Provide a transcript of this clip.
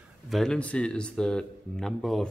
Valency is the number of